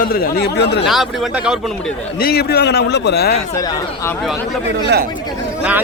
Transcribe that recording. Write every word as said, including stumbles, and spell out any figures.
வந்துருங்க, நீங்க எப்படி வந்துருங்க. நான் அப்படி வந்துட்டா கவர் பண்ண முடியாது. நீங்க எப்படி வாங்க, நான் உள்ள போறேன். சரி, ஆ, அப்படி வாங்க. உள்ள போயிடும்ல. நான்.